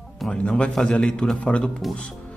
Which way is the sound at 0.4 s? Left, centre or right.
Centre.